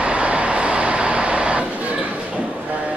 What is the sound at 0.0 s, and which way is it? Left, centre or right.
Vehicle, right.